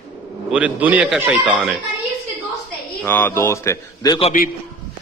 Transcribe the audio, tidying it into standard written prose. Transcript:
पूरी दुनिया का शैतान है। हाँ दोस्त है। देखो अभी।